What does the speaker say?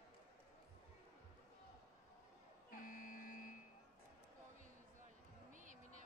Ovi izađe. Mi ne.